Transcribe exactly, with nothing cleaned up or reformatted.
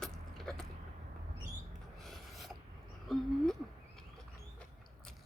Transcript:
อืม